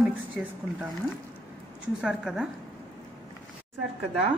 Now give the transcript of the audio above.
Mix చేసుకుంటాము. చూసారు కదా.